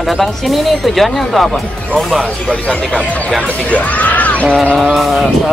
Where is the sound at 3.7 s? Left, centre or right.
Left.